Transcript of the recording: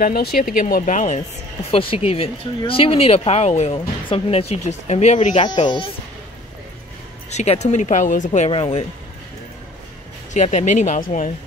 I know she had to get more balance before she can even. She would need a power wheel, something that you just, and we already got those. She got too many power wheels to play around with. She got that Minnie Mouse one.